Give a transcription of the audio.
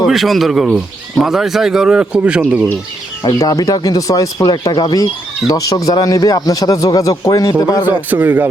খুবই সুন্দর গরু, মাঝারি সাইজ গরু, খুবই সুন্দর গরু। আর গাবিটাও কিন্তু চয়েসফুল একটা গাবি, দর্শক যারা নেবে আপনার সাথে যোগাযোগ করে নিতে পারবে।